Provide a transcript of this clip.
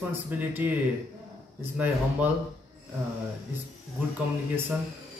Responsibility is my humble, is good communication.